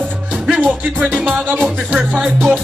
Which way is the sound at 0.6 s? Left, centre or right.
Right.